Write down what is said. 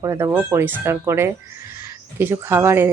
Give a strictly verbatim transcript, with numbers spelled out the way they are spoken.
করে দেবো পরিষ্কার করে। কিছু খাবার।